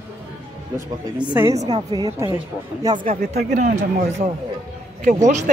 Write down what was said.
Duas portas grandes. Seis gavetas. São seis portas, né? E as gavetas grandes, amor, ó. Que eu gostei.